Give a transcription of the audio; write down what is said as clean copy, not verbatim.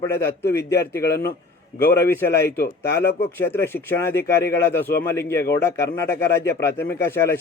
ಪಡೆದ 10 ವಿದ್ಯಾರ್ಥಿಗಳನ್ನು ಗೌರವಿಸಲಾಯಿತು. ತಾಲೂಕು ಕ್ಷೇತ್ರ ಶಿಕ್ಷಣಾಧಿಕಾರಿಗಳಾದ ಸೋಮಲಿಂಗೇಗೌಡ, ಕರ್ನಾಟಕ ರಾಜ್ಯ ಪ್ರಾಥಮಿಕ ಶಾಲಾ.